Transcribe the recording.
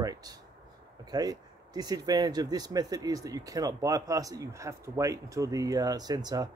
Okay, disadvantage of this method is that you cannot bypass it. You have to wait until the sensor